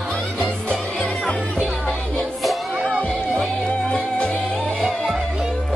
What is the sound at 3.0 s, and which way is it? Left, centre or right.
Music, centre.